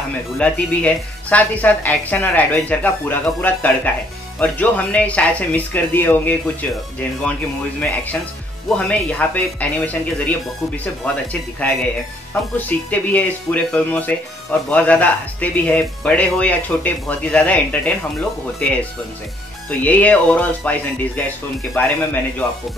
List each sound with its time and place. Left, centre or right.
0.4 s a woman's voice: centre
7.8 s a woman's voice: centre
12.5 s a woman's voice: centre
19.8 s a woman's voice: centre